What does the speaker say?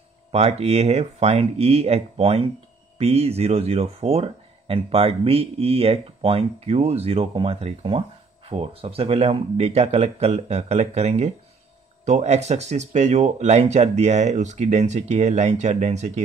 Part A है find E at point P 0 0 4 and part B E at point Q 0, 3, 4। सबसे पहले हम data collect करेंगे। तो एक्स एक्सिस पे जो लाइन चार्ज दिया है उसकी डेंसिटी है, line charge density.